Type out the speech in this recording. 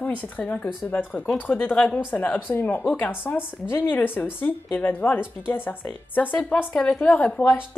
Il sait très bien que se battre contre des dragons, ça n'a absolument aucun sens. Jaime le sait aussi et va devoir l'expliquer à Cersei. Cersei pense qu'avec l'or, elle pourra acheter